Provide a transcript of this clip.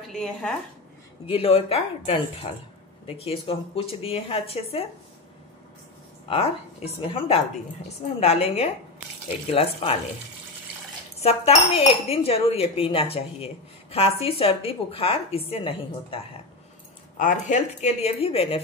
लिए हैं गिलोय का डंठल। देखिए इसको हम कुच दिए हैं अच्छे से और इसमें हम डाल दिए हैं। इसमें हम डालेंगे एक गिलास पानी। सप्ताह में एक दिन जरूर ये पीना चाहिए। खांसी, सर्दी, बुखार इससे नहीं होता है और हेल्थ के लिए भी बेनिफिट।